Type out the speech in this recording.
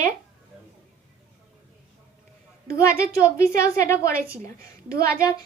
2024-এও সেটা করেছিলাম। 2000।